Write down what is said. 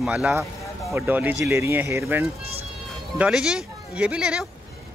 माला और डॉली जी ले रही हैं हेयर बैंड। डॉली जी ये भी ले रहे हो?